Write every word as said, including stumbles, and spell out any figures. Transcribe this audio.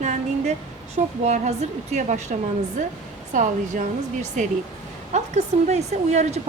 Hareketlendiğinde çok buhar hazır ütüye başlamanızı sağlayacağınız bir seri. Alt kısımda ise uyarıcı.